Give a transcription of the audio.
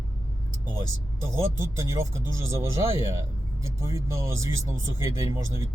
Ось. Того тут тоніровка дуже заважає. Відповідно, звісно, у сухий день можна.